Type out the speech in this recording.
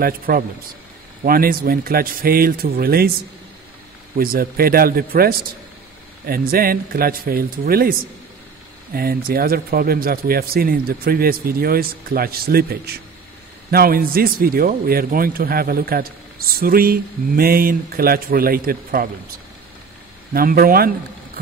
Clutch problems. One is when clutch fail to release with the pedal depressed, and then clutch fail to release. And the other problem that we have seen in the previous video is clutch slippage. Now in this video we are going to have a look at three main clutch related problems. Number one,